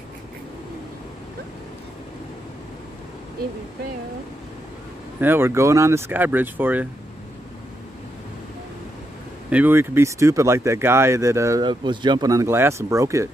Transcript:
If it fails. Yeah, we're going on the sky bridge for you. Maybe we could be stupid like that guy that was jumping on the glass and broke it.